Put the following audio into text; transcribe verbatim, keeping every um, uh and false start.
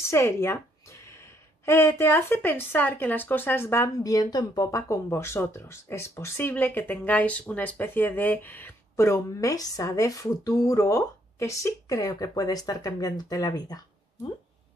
Seria, eh, te hace pensar que las cosas van viento en popa con vosotros. Es posible que tengáis una especie de promesa de futuro que sí creo que puede estar cambiándote la vida. ¿Mm?